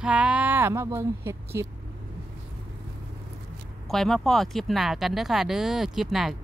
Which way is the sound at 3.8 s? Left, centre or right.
Centre.